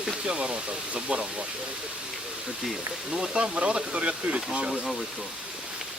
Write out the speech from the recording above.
Те ворота с забором ваши. Какие? Ну вот там ворота, которые открыли сейчас. А вы кто?